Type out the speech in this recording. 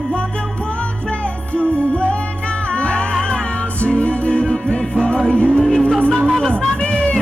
Wonder what dress to wear now. Say a little prayer for you. I kto zna, może z nami?